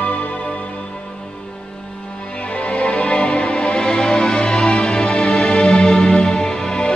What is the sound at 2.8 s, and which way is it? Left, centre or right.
Music, left.